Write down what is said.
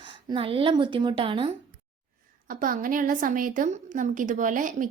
നല്ല ബുദ്ധിമുട്ടാണ്. അപ്പോൾ അങ്ങനെയുള്ള സമയത്തും നമുക്കിതുപോലെ.